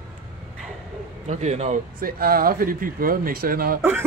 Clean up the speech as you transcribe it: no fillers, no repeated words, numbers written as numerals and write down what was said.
Okay, now say ah for the people. Make sure you not.